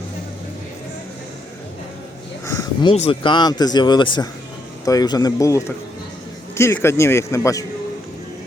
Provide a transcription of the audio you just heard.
Музиканти з'явилися, то їх вже не було так. Кілька днів я їх не бачив.